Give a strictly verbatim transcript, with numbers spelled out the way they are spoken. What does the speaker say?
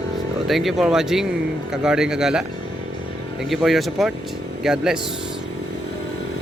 So thank you for watching, Kagarden Kagala. Thank you for your support. God bless.